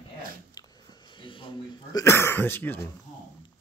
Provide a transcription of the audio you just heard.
Excuse me.